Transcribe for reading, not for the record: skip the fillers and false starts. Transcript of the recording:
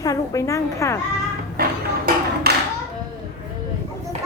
ค่ะลูกไปนั่งค่ะ